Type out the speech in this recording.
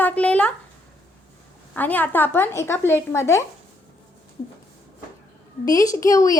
टाकलेला. आणि आता आपण एका प्लेटमध्ये डिश घेऊया.